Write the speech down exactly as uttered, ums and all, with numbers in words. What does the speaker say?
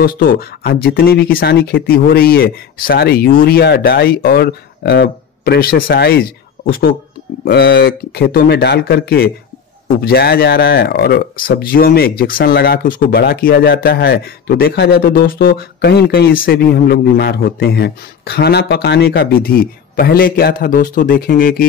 दोस्तों आज जितनी भी किसानी खेती हो रही है सारे यूरिया, डाई और पेस्टिसाइड उसको खेतों में डाल करके उपजाया जा रहा है और सब्जियों में इंजेक्शन लगा के उसको बड़ा किया जाता है। तो देखा जाए तो दोस्तों कहीं न कहीं इससे भी हम लोग बीमार होते हैं। खाना पकाने का विधि पहले क्या था दोस्तों, देखेंगे कि।